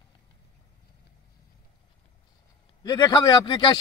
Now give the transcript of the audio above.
ये देखा भाई आपने क्या।